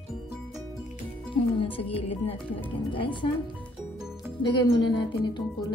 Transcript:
Ano naman sa gilid natin lagyan guys ha. Lagay muna natin itong kulay.